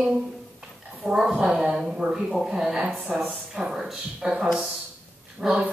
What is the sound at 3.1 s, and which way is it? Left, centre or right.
Speech, right.